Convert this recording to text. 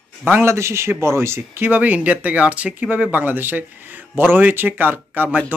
বাংলাদেশে সে বড় হয়েছে, কিভাবে ইন্ডিয়ার থেকে আসছে, কিভাবে বাংলাদেশে বড় হয়েছে, কার কার মাধ্যমে।